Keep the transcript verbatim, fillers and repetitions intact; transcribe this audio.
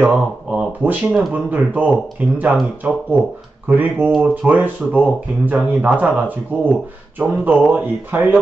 어, 보시는 분들도 굉장히 적고 그리고 조회수도 굉장히 낮아가지고 좀 더 이 탄력.